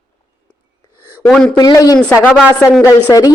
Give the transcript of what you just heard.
உன் பிள்ளையின் சகவாசங்கள் சரி.